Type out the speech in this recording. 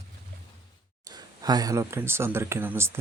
Hi hello friends, అందరికీ నమస్తే.